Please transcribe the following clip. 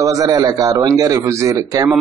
Bazar elaka Rohingya rifuzir kemor